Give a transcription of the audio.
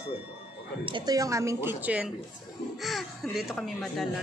Ito yung aming kitchen. Dito kami madalas.